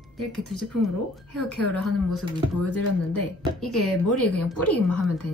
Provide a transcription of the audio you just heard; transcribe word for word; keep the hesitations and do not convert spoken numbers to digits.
이렇게 두 제품으로 헤어 케어를 하는 모습을 보여드렸는데 이게 머리에 그냥 뿌리기만 하면 되니까.